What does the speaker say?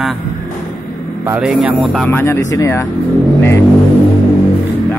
Paling yang utamanya di sini ya. Nih. Yang